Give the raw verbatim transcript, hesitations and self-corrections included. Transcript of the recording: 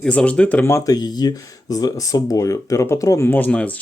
І завжди тримати її з собою. Піропатрон можна.